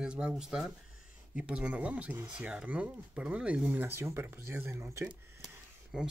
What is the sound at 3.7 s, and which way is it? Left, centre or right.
Speech, right.